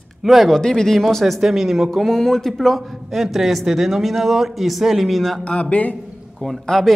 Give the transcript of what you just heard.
Luego dividimos este mínimo común múltiplo entre este denominador y se elimina AB con AB.